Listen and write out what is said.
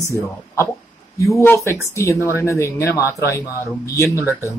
Zero ആവും. അപ്പോൾ U of X T എന്ന് പറയുന്നത് എങ്ങനെ മാത്രമായി മാറും? വി എന്നുള്ള ടേം.